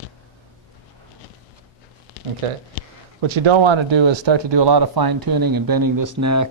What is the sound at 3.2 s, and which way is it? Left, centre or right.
Speech, right.